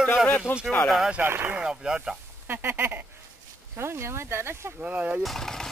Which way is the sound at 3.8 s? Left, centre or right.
Right.